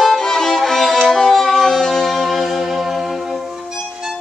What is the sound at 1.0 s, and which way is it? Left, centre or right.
Music, centre.